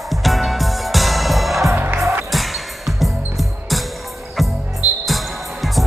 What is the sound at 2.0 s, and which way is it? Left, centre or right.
Music, right.